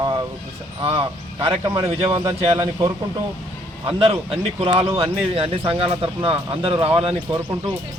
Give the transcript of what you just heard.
ఆ కార్యక్రమాన్ని విజయవంతం చేయాలని కోరుకుంటూ అందరూ అన్ని కులాలు అన్ని సంఘాల తరఫున అందరూ రావాలని కోరుకుంటూ.